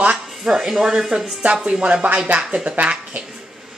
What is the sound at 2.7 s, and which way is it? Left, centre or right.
Speech, right.